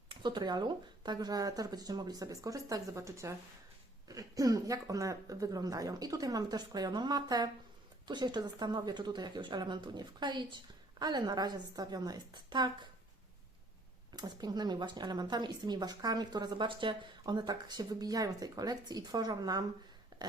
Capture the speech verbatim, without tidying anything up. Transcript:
W tutorialu, także też będziecie mogli sobie skorzystać, zobaczycie, jak one wyglądają. I tutaj mamy też wklejoną matę. Tu się jeszcze zastanowię, czy tutaj jakiegoś elementu nie wkleić, ale na razie zostawiona jest tak, z pięknymi właśnie elementami i z tymi ważkami, które zobaczcie, one tak się wybijają z tej kolekcji i tworzą nam.